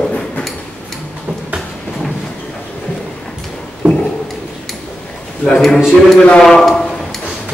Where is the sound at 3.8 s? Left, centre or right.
Right.